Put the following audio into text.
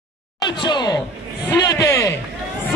8, 7.